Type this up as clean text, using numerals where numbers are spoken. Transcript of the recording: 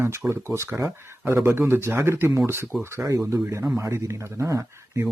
ಹಂಚ್ಕೊಳ್ಳೋದಕ್ಕೋಸ್ಕರ, ಅದರ ಬಗ್ಗೆ ಒಂದು ಜಾಗೃತಿ ಮೂಡಿಸೋಕ್ಕೋಸ್ಕರ ಈ ಒಂದು ವಿಡಿಯೋನ ಮಾಡಿದ್ದೀನಿ. ಅದನ್ನ ನೀವು.